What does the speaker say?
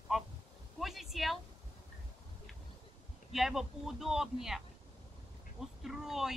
Оп. Кузя сел. Я его поудобнее устрою.